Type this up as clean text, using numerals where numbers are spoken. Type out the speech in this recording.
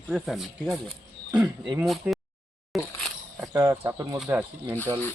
Depression, ঠিক আছে? এই মুহূর্তে একটা চাপের মধ্যে আছি, মেন্টাল।